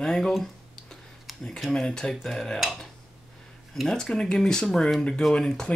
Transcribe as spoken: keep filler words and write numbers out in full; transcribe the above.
Angle, and then come in and take that out. And that's gonna give me some room to go in and clean.